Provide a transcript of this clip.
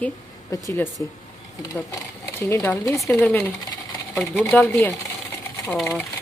कच्ची लस्सी, मतलब चीनी डाल दी इसके अंदर मैंने और दूध डाल दिया और।